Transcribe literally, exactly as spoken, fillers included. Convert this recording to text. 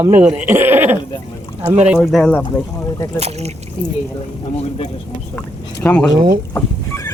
আপনি করে আমরা লাভ নাই। দেখলে তো আমাকে দেখলে সমস্যা। কেমন?